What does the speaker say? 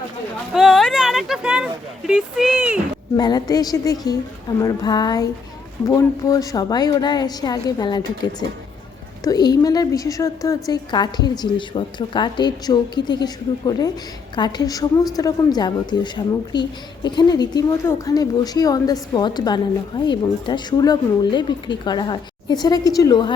ওই আর একটা ফ্যান ঋষি। মেলাতে এসে দেখি আমার ভাই, বোনপো সবাই ওরা এসে আগে মেলা ঢুকেছে। তো এই মেলার বিশেষত্ব হচ্ছে এই কাঠের জিনিসপত্র, কাঠের চৌকি থেকে শুরু করে কাঠের সমস্ত রকম যাবতীয় সামগ্রী এখানে রীতিমতো ওখানে বসেই on the spot বানানো হয় এবং তা সুলভ মূল্যে বিক্রি করা হয়। এছাড়া কিছু লোহার।